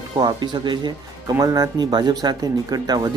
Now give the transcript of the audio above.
ઝટકો આપી શકે છે. કમલનાથની ભાજપ સાથે નિકટતા વધી.